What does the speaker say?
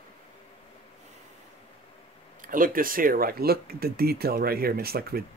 I look this here, right? Look at the detail right here. I mean, it's like